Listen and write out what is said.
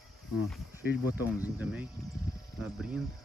Ó, cheio de botãozinho também, abrindo.